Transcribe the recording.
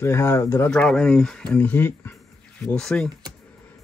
Did I drop any heat? We'll see.